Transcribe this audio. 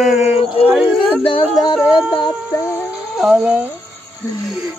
अरे दादा रे दादा।